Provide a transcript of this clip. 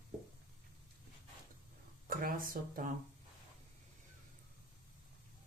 Красота.